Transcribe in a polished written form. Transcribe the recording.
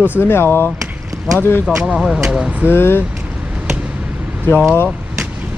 10秒哦，然后就去找妈妈会合了。10、9。